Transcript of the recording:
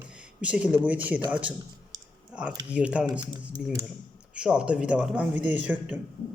Bir şekilde bu etiketi açın. Artık yırtar mısınız bilmiyorum. Şu altta vida var. Ben vidayı söktüm.